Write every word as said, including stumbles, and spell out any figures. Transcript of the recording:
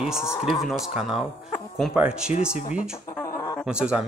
Se inscreva no nosso canal, compartilhe esse vídeo com seus amigos.